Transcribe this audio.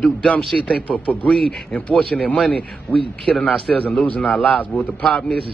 Do dumb shit, think for greed and fortune and money, we killing ourselves and losing our lives. But what the problem is.